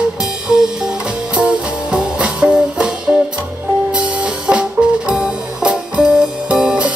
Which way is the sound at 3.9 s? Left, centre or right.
Centre.